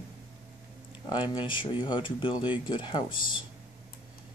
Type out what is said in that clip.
I'm going to show you how to build a good house.